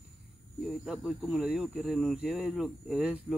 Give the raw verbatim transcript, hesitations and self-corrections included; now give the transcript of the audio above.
Y ahorita pues como le digo que renuncié, es lo, es lo